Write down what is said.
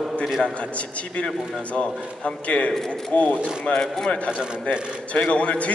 들이랑 같이 TV를 보면서 함께 웃고 정말 꿈을 다졌는데 저희가 오늘.